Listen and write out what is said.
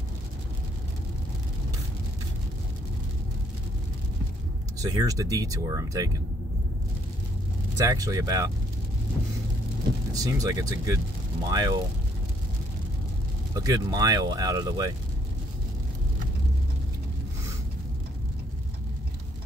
So here's the detour I'm taking. It's actually about, it seems like it's a good mile out of the way.